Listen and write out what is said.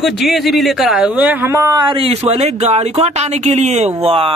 JCB लेकर आए हुए हैं हमारे इस वाले गाड़ी को हटाने के लिए। वाह।